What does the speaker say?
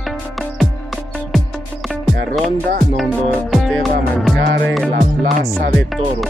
E a Ronda non poteva mancare la Plaza de Toro.